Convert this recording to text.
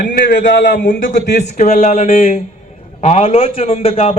అన్ని విధాలా ముందుకు తీసుకువెళ్ళాలని ఆలోచన ఉంది. కాబట్టి.